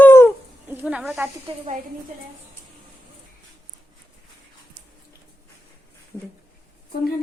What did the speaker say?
এখন আমরা কার্তিকটাকে বাইরে নিয়ে চলে আসছি। কোনখানে?